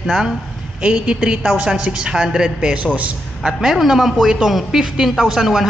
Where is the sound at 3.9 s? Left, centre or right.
Centre.